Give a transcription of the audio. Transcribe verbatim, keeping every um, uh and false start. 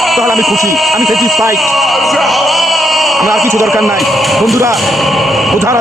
তাহলে আমি খুশি, আমি স্যাটিসফাইড, আমার আর কিছু দরকার নাই। বন্ধুরা, বোঝার।